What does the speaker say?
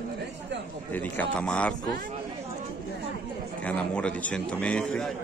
Dedicata a Marco, che è una mura di 100 metri.